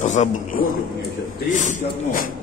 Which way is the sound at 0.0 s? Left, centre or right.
Left.